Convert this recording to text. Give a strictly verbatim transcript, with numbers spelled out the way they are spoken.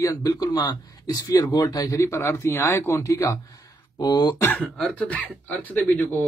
بلڪل مان اسفيئر گول ٺاهي ڇڏي، پر ارٿ ائين آهي ڪونه، ٺيڪ آهي. پوءِ ارٿ تي ارٿ تي به جيڪو.